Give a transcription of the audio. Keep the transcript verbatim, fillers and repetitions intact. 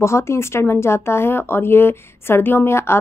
बहुत ही इंस्टेंट बन जाता है और ये सर्दियों में आप।